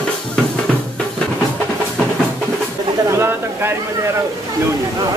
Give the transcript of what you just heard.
त गाडीमा ल्याएर ल्याउने।